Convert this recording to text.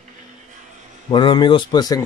Bueno amigos, pues en